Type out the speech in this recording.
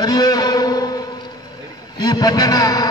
మరియు ఈ పట్టణ.